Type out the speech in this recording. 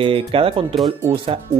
Cada control usa